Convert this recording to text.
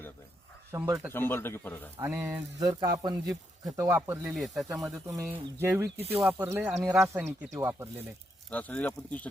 आहे. 100%. 100% फरक आहे. आणि जर का आपण जी खतं वापरलेली आहे, त्याच्यामध्ये तुम्ही जैविक किती वापरले आणि रासायनिक किती वापरलेले? रासायनिक आपण 30.